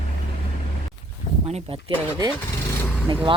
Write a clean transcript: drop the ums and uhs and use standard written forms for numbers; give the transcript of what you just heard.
மணி 10:20. இன்னைக்கு.